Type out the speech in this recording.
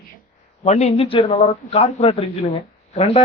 வண்டி engine side நல்லா இருக்கும். கார்பரேட்டர் இன்ஜினுங்க.